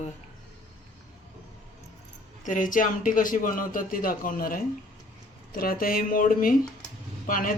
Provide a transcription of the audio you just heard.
तर याची आमटी कशी बनवतात ती दाखवणार आहे. तर आता हे मोड मी पाण्यात.